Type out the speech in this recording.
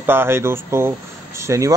है दोस्तों। शनिवार।